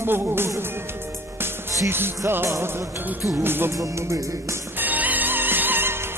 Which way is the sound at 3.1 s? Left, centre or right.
Right.